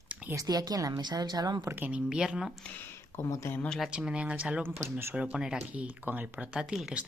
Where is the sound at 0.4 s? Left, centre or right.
Right.